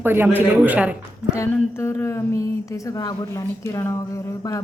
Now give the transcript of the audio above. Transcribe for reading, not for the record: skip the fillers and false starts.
परी आमची लई हुशार आहे. त्यानंतर मी ते सगळं आवरलं आणि किराणा वगैरे.